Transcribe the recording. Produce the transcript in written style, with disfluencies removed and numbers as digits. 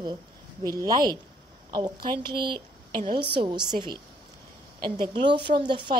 will light our country and also save it. And the glow from the fire.